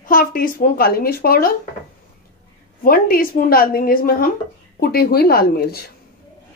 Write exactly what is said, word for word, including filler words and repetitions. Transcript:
Half tea spoon काली मिर्च powder, one teaspoon डाल देंगे इसमें हम कुटी हुई लाल मिर्च।